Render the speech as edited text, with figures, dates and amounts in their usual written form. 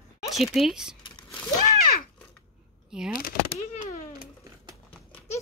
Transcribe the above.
Chippies? Yeah. Yeah. Mm-hmm.